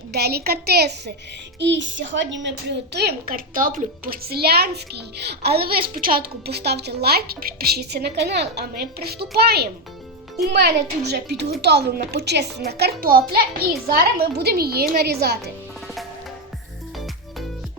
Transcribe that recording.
Делікатеси. І сьогодні ми приготуємо картоплю по-селянськи. Але ви спочатку поставте лайк і підпишіться на канал, а ми приступаємо. У мене тут вже підготовлена почистена картопля, і зараз ми будемо її нарізати.